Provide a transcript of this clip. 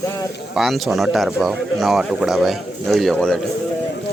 518 ભાવ નવા ટુકડા ભાઈ, જોઈ લો ક્વોલિટી.